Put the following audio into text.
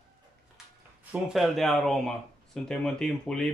Și un fel de aromă. Suntem în timpul liber.